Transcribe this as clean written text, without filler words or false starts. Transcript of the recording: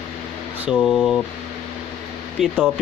So, ito,